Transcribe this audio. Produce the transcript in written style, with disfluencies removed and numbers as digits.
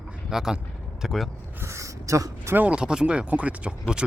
약간 됐고요. 자, 투명으로 덮어준 거예요. 콘크리트 쪽 노출.